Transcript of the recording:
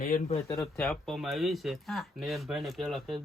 નયનભાઈ તરફથી આપવામાં આવી છે. નયનભાઈને પેલા.